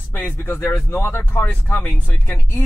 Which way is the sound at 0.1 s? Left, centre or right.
Left.